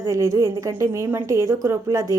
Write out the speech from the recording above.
తెలియదు. ఎందుకంటే మేమంటే ఏదో ఒక రూపంలో.